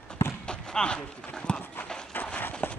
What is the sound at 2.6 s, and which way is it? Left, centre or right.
Run, left.